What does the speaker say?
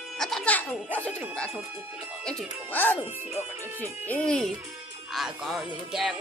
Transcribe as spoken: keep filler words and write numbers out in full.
Agora.